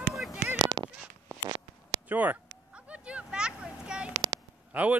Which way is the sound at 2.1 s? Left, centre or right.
Right.